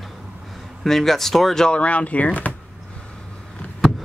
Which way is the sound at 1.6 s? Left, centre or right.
Left.